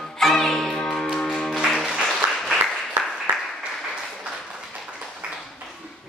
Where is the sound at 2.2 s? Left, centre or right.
Right.